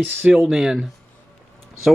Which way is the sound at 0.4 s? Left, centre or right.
Centre.